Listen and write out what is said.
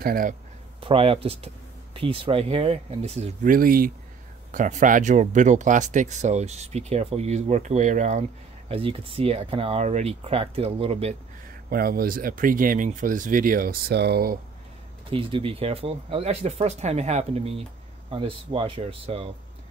Kind of pry up this piece right here, and this is really kind of fragile, brittle plastic, so just be careful, you work your way around. As you can see, I kind of already cracked it a little bit when I was pre-gaming for this video, so please do be careful. That was actually the first time it happened to me on this washer, so.